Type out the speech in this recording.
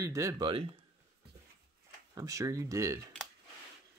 You did, buddy. I'm sure you did.